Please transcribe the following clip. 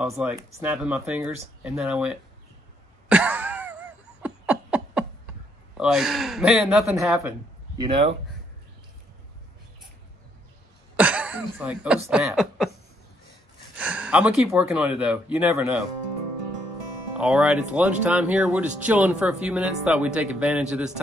I was like snapping my fingers, and then I went like, man, nothing happened, you know? It's like, oh snap. I'm gonna keep working on it though. You never know. All right, it's lunchtime here. We're just chilling for a few minutes. Thought we'd take advantage of this time.